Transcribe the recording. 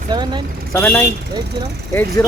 79. 79. 80. 80.